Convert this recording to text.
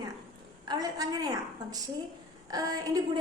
അവൾ അങ്ങനെയാ. പക്ഷേ എന്റെ കൂടെ.